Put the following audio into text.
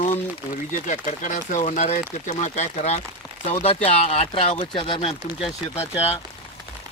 म्हणून विजेच्या कडकडासह होणार आहे. त्याच्यामुळे काय करा, 14 ते 18 ऑगस्टच्या दरम्यान तुमच्या शेताच्या.